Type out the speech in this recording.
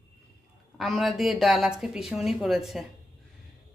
আমরা দিয়ে ডাল আজকে পিসিমণি করেছে।